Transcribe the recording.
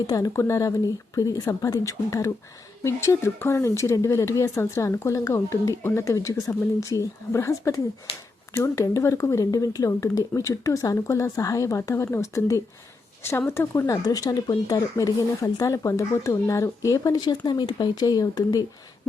అనుకున్నారో అవని తిరిగి సంపాదించుకుంటారు. విద్య దృక్కోణం నుంచి 2026 సంవత్సరం అనుకూలంగా ఉంటుంది. ఉన్నత విద్యకు సంబంధించి బృహస్పతి జూన్ 2 వరకు మీ రెండు ఇంట్లో ఉంటుంది. మీ చుట్టూ సానుకూల సహాయ వాతావరణం వస్తుంది. శ్రమతో కూడిన అదృష్టాన్ని పొందుతారు. మెరుగైన ఫలితాలు పొందబోతూ ఉన్నారు. ఏ పని చేసినా మీది పైచేయి అవుతుంది.